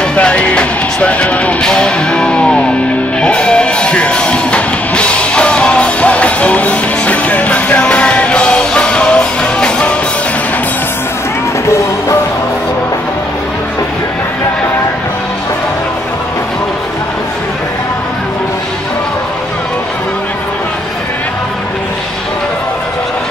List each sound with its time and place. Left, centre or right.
0.1 s music: centre